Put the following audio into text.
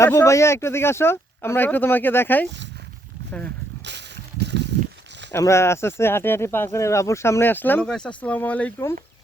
আবু ভাইয়া একটু দিকে আসো, আমরা একটু তোমাকে দেখাই। আমরা আস্তে আস্তে হাঁটে হাঁটে পা করে বাবুর সামনে আসলাম। হ্যালো গাইস, আসসালামু আলাইকুম।